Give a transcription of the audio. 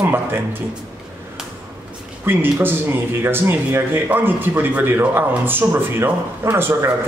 Combattenti. Quindi cosa significa? Significa che ogni tipo di guerriero ha un suo profilo e una sua caratteristica.